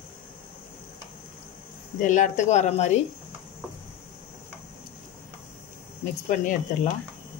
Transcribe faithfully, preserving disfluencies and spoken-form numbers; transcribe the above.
இது எல்லா இடத்துக்கும் வர மாதிரி மிக்ஸ் பண்ணி எடுத்துடலாம்.